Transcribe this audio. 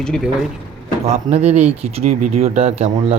খিচুড়ি favourite. তো আপনাদের এই খিচুড়ি ভিডিওটা কেমন লাগল?